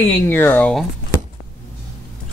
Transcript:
Euro.